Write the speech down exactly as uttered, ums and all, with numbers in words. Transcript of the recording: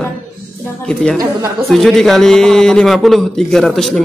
Gitu ya. tujuh dikali lima puluh, tiga ratus lima.